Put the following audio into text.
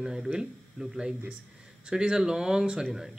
Will look like this. So it is a long solenoid.